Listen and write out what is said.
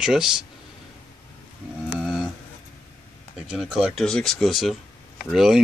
Interest. Legion of Collectors exclusive. Really